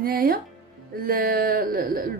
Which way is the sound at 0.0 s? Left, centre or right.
Right.